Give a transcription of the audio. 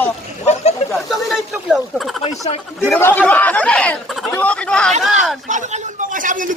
Ito na itlog lang. May shark. Hindi naman kinuhanan eh! Hindi mo kinuhanan! Paano kalun mo kasi sabi ng